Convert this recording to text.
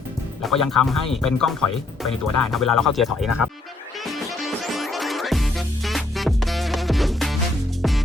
แล้วก็ยังทำให้เป็นกล้องถอยไปในตัวได้นะครับเวลาเราเข้าเกียร์ถอยนะครับ